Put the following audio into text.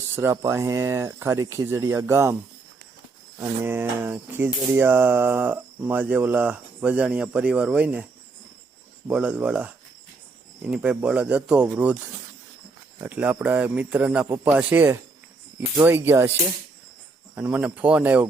સસરા પાસે ખારી ખીજડીયા ગામ અને ખીજડીયામાં જે ઓલા વજાણિયા પરિવાર હોય ને બળદવાળા, એની પાસે બળદ હતો વૃદ્ધ. એટલે આપણા મિત્રના પપ્પા છે એ જોઈ ગયા છે અને મને ફોન આવ્યો.